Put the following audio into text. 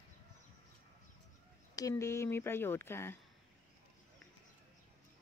กินดีมีประโยชน์ค่ะ